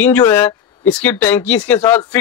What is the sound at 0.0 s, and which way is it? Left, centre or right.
Speech, centre.